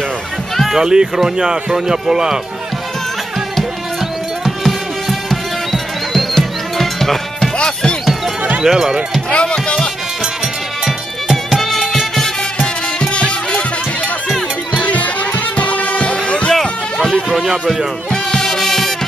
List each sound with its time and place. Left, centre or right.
0.7 s speech: centre
4.6 s music: centre
7.5 s music: left
8.6 s speech: centre
9.3 s music: left
10.9 s music: centre
13.0 s music: left
14.8 s music: left
16.5 s a sound: centre
18.1 s music: centre